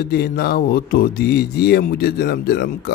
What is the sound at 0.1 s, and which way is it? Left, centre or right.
A man's voice, left.